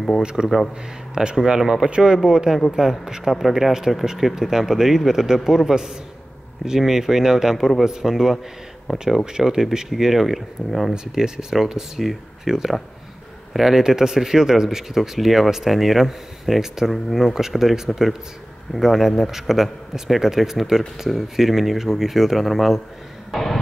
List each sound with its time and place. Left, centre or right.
0.2 s speech: centre
11.1 s a man's voice: centre